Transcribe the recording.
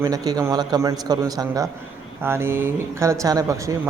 नक्की मला कमेंट्स करून सांगा. आणि खरंच छान आहे पक्षी.